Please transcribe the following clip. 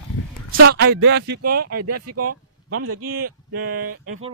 Pessoal, a ideia ficou. Vamos aqui em forma.